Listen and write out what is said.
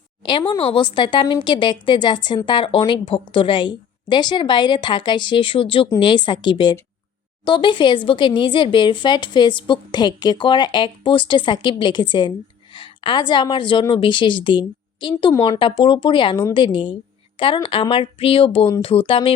এমন অবস্থায় তামিমকে দেখতে যাচ্ছেন তার অনেক ভক্তরাই। দেশের বাইরে থাকায় সে সুযোগ নেই সাকিবের। তবে ফেসবুকে নিজের ভেরিফাইড ফেসবুক থেকে করা এক পোস্টে সাকিব লিখেছেন, আজ আমার জন্য বিশেষ দিন, কিন্তু মনটা পুরোপুরি আনন্দে নেই, কারণ আমার প্রিয় বন্ধু তামিম।